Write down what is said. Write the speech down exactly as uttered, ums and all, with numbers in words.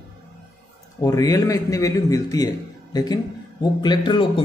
और रियल में इतनी वैल्यू मिलती है, लेकिन वो कलेक्टर लोग को।